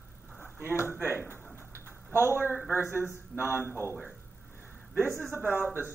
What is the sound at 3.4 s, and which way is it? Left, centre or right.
Speech, right.